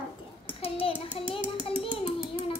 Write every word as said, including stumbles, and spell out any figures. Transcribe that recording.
خلينا خلينا خلينا هيونا.